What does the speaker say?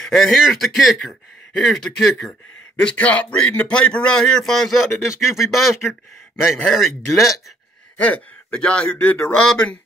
And here's the kicker. Here's the kicker. This cop reading the paper right here finds out that this goofy bastard named Harry Gluck, the guy who did the robbing,